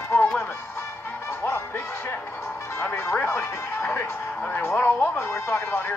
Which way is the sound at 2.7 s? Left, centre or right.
Left.